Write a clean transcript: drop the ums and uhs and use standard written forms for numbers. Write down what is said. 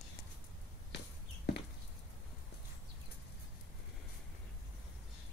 (no speech)